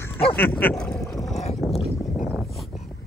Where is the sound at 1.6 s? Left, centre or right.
Centre.